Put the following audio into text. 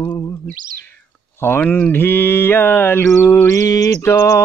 সন্ধিয়া লুইত।